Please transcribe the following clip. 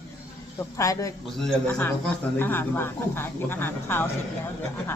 ตบท้ายด้วย Och så gäller อาหาร fast den อาหารหวานนะคะกินอาหารคาวเสร็จแล้วเหลืออาหาร